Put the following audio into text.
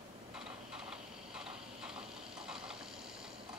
(no speech)